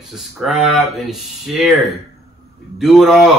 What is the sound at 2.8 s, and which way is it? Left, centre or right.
Speech, centre.